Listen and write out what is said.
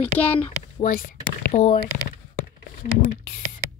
Weekend was 4 weeks.